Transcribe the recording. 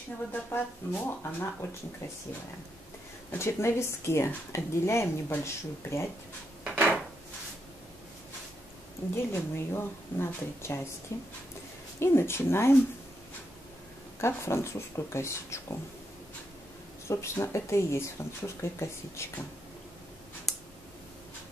Водопад, но она очень красивая. Значит, на виске отделяем небольшую прядь, делим ее на три части и начинаем как французскую косичку. Собственно, это и есть французская косичка.